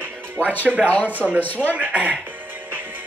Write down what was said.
Watch your balance on this one.